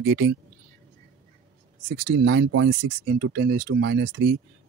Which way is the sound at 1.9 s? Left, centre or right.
Right.